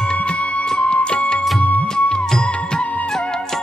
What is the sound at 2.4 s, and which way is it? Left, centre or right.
Music, left.